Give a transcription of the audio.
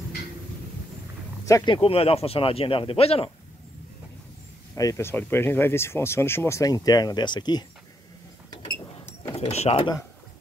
Será que tem como nós dar uma funcionadinha nela depois ou não? Aí, pessoal, depois a gente vai ver se funciona. Deixa eu mostrar a interna dessa aqui. Fechada.